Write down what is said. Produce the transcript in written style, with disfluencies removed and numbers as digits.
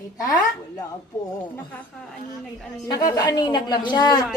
Kita? Wala po. Nakakaaninag-aninag. Nakakaaninag lang siya.